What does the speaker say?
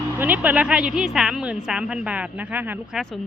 ตัวนี้เปิดราคาอยู่ที่ 33,000 บาทนะคะ หากลูกค้าสน